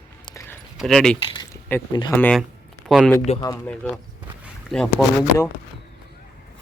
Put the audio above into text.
Ready. એક minute, સામે phone મૂકી દો. સામે જો, ફોન મૂકી દો.